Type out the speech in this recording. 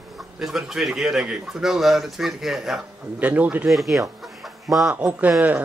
Dit is maar de tweede keer, denk ik. Voor nul de tweede keer, ja. De nul de tweede keer. Maar ook.